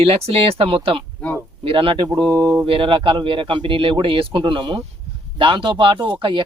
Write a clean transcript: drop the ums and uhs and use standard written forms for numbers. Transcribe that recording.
డిలక్స్లే వేస్తాం మొత్తం. మీరు అన్నట్టు ఇప్పుడు వేరే రకాలు వేరే కంపెనీలు కూడా వేసుకుంటున్నాము. దాంతో పాటు ఒక